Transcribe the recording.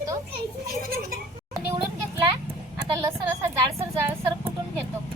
तो निवडून घेतला. आता लसण असा जाडसर जाडसर कुटून घेतो.